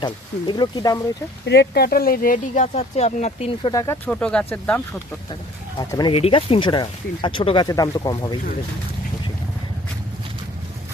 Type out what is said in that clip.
এগুলো কি দাম রয়েছে? রেড কাঁঠাল এই রেডি গাছ আছে আপনার 300 টাকা, ছোট গাছের দাম 70 টাকা। আচ্ছা, মানে রেডি গাছ 300 টাকা, আর ছোট গাছের দাম তো কম হবেই।